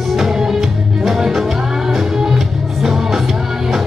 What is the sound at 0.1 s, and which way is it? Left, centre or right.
Music, centre.